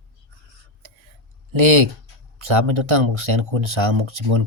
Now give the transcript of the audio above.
เลข 3 เป็นตัวตั้งบวกแสนคูณ 3 บวกสิบบน